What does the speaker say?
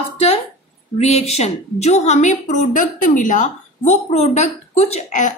after reaction जो हमें product मिला वो प्रोडक्ट कुछ